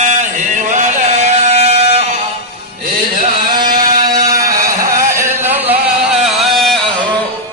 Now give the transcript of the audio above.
ولا إله إلا الله.